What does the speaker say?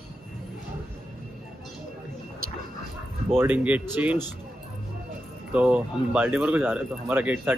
Boarding gate change. तो हम Baltimore को जा रहे हैं, तो हमारा गेट था।